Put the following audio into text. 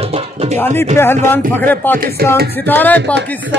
जानी पहलवान फखरे पाकिस्तान, सितारा पाकिस्तान।